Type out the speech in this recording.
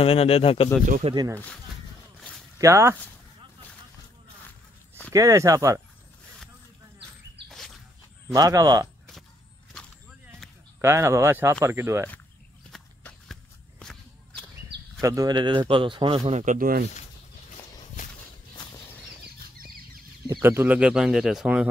وینداں ݙیہداں کدو چوکھے تھیندن۔ کیا؟ کیڑھے شاپر؟ ماں کا وا؟ کائے نا بابا، شاپر کݙو ہے؟ کدو ایݙے ݙیہدے پئے سوہݨے سوہݨے کدو ہن۔ اے کدو لڳے پئے جیڑھے سوہݨے۔